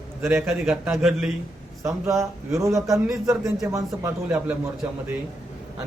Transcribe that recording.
जर एखादी घटना घडली, समजा विरोधकांनीच जर त्यांचे माणसं पाठवले आपल्या मोर्चामध्ये आणि